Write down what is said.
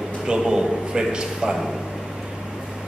Global Flex Fund.